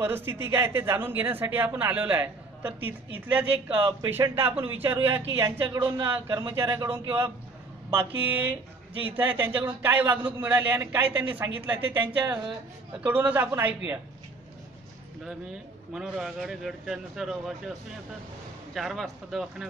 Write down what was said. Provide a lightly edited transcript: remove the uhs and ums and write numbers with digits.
परिस्थिती काय ते जाणून घेण्यासाठी आपण आलेलो आहे. तर इथल्याच एक पेशंटना आपण विचारूया की यांच्याकडून, कर्मचाऱ्याकडून किंवा बाकी जे इथं आहे त्यांच्याकडून काय वागणूक मिळाली आणि काय त्यांनी सांगितलं ते त्यांच्याकडूनच आपण ऐकूया. मी मनोहर आघाडे, गडचांदूरचा रहिवासी असून इथं 4 वाजता दवाखान्यात.